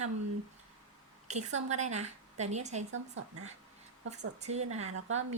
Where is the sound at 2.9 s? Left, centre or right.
Right.